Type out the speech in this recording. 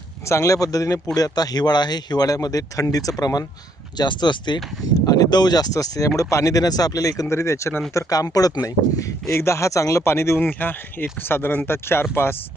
चांगल्या पद्धतीने पुढे आता हिवाळा आहे, हिवाळ्यामध्ये थंडीचं प्रमाण जास्त असते आणि दव जास्त असते, त्यामुळे पाणी देण्याचं आपल्याला एकंदरीत याच्यानंतर काम पडत नाही. एकदा हा चांगलं पाणी देऊन घ्या, एक साधारणतः 4-5.